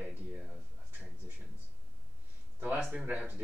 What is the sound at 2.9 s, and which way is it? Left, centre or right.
Speech, right.